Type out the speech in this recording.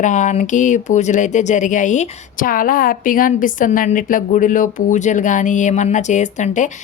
విగ్రహానికి పూజలు అయితే జరిగాయి. చాలా హ్యాపీగా అనిపిస్తుందండి ఇట్లా గుడిలో పూజలు కానీ ఏమన్నా చేస్తుంటే.